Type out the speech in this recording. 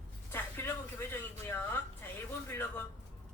자, 빌로봉 교배종이고요. 자, 일본 빌로봉.